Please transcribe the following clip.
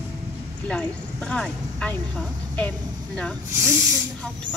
Gleis 3, Einfahrt M nach München Hauptbahnhof.